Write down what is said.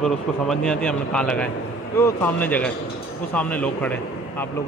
पर उसको समझ नहीं आती हमने कहाँ लगाए। तो वो सामने जगह है, वो सामने लोग खड़े हैं, आप लोग।